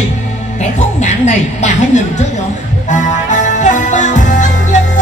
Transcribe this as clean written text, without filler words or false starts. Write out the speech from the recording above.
Kẻ khốn nạn này, bà hãy nhìn cho rõ. Trần Bảo anh.